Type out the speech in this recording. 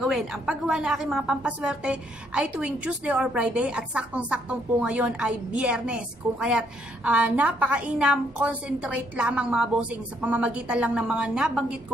Gawin. Ang paggawa ng aking mga pampaswerte ay tuwing Tuesday or Friday at saktong-saktong po ngayon ay Biyernes. Kung kaya't napakainam, concentrate lamang mga bossing sa pamamagitan lang ng mga nabanggit ko.